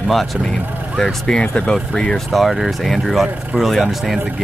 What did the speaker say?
Much. I mean, they're experienced. They're both 3-year starters. Andrew really understands the